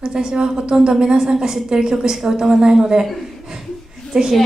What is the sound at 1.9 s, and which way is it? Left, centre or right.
A woman's voice, centre.